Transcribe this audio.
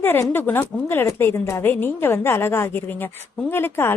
இந்த ரெண்டு குணம் உங்களிடத்துல இருந்தாவே நீங்க வந்து அழகாகிருவீங்க. உங்களுக்கு.